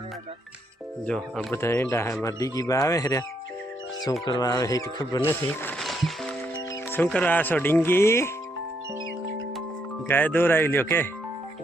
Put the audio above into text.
જો આ બધા એંડા હે, મારા ડીગી બા આવે હર્યા. શું કરવા આવે એ તો ખબર નથી. શું કરવા આવશો ડીંગી? ગાય દોરાવી લ્યો કે.